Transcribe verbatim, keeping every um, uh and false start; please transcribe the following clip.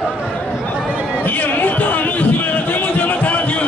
هيءَ مون تان مصيبت اچي منهنجي مٿان اچي.